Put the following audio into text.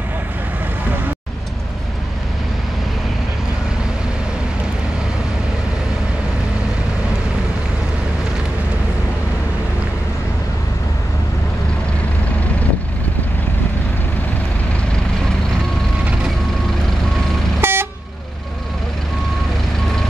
(no speech)